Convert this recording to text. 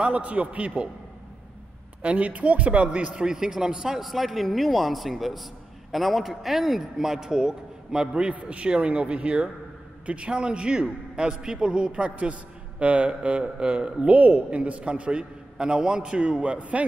Morality of people. And he talks about these three things, and I'm slightly nuancing this. And I want to end my talk, my brief sharing over here, to challenge you as people who practice law in this country. And I want to thank